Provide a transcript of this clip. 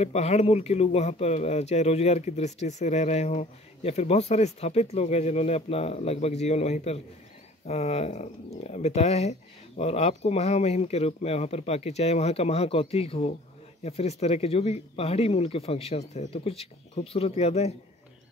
पहाड़ मूल के लोग वहाँ पर चाहे रोजगार की दृष्टि से रह रहे हों या फिर बहुत सारे स्थापित लोग हैं जिन्होंने अपना लगभग जीवन वहीं पर बिताया है और आपको महामहिम के रूप में वहाँ पर पाके, चाहे वहाँ का महाकौथिग हो या फिर इस तरह के जो भी पहाड़ी मूल के फंक्शंस थे, तो कुछ खूबसूरत यादें।